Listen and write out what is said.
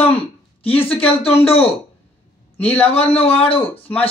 తీసుకెళ్తుండు నీ లవర్ను వాడు.